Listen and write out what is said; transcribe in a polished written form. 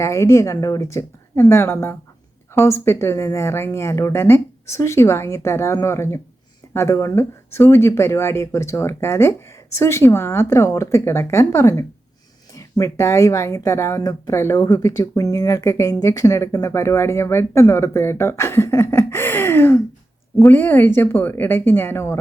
Idea കണ്ടുപിടിച്ചു. എന്താണെന്നോ, ഹോസ്പിറ്റലിൽ നിന്ന് ഇറങ്ങിയാൽ ഉടനെ സുഷി വാങ്ങിത്തരാമെന്ന് പറഞ്ഞു. അതുകൊണ്ട് സൂചി പരിപാടിയെക്കുറിച്ച് ഓർക്കാതെ സുഷി മാത്രം ഓർത്ത് കിടക്കാൻ പറഞ്ഞു. മിഠായി വാങ്ങിത്തരാമെന്ന് പ്രലോഭിപ്പിച്ച് കുഞ്ഞുങ്ങൾക്കൊക്കെ ഇഞ്ചക്ഷൻ എടുക്കുന്ന പരിപാടി ഞാൻ പെട്ടെന്ന് ഓർത്തു കേട്ടോ. ഗുളിക കഴിച്ചപ്പോൾ ഇടയ്ക്ക് ഞാൻ